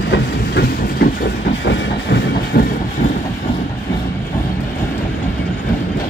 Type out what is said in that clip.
(no speech)